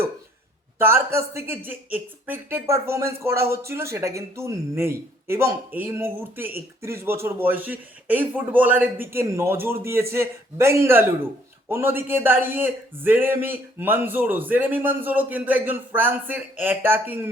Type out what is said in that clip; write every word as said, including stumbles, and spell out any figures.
তার কাছ থেকে যে এক্সপেক্টেড পারফরমেন্স করা হচ্ছিল সেটা কিন্তু নেই এবং এই মুহূর্তে একত্রিশ বছর বয়সী এই ফুটবলারের দিকে নজর দিয়েছে বেঙ্গালুরু। অন্যদিকে দাঁড়িয়ে জেরেমি মনজোরো, জেরেমি মনজোরো কিন্তু একজন ফ্রান্সের অ্যাটাকিং।